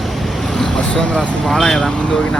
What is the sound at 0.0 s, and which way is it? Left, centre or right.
Speech, centre.